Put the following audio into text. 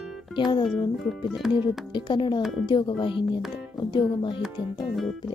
ಯಾವುದಾದ್ರೂ ಒಂದು ಗ್ರೂಪ್ ಇದೆ. ಕನ್ನಡ ಉದ್ಯೋಗ ವಾಹಿನಿ ಅಂತ, ಉದ್ಯೋಗ ಮಾಹಿತಿ ಅಂತ ಒಂದು ಗ್ರೂಪ್ ಇದೆ.